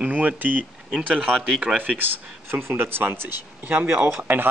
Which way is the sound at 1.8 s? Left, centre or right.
Right.